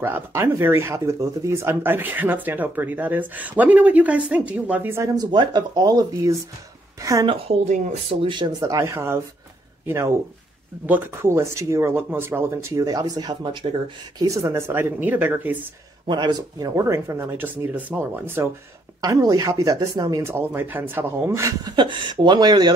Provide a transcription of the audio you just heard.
Grab. I'm very happy with both of these. I cannot stand how pretty that is. Let me know what you guys think. Do you love these items? What of all of these pen holding solutions that I have, you know, look coolest to you or look most relevant to you? They obviously have much bigger cases than this, but I didn't need a bigger case when I was, you know, ordering from them. I just needed a smaller one. So I'm really happy that this now means all of my pens have a home one way or the other.